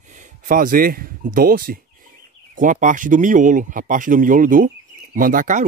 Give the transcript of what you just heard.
Fazer doce com a parte do miolo, a parte do miolo do mandacaru.